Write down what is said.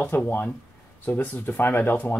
Delta 1. So this is defined by delta 1.